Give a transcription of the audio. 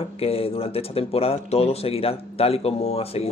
Que durante esta temporada todo seguirá tal y como ha seguido.